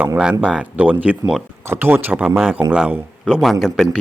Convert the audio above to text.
2 ล้านบาทโดนยึดหมด ขอโทษชาวพม่าของเรา ระวังกันเป็น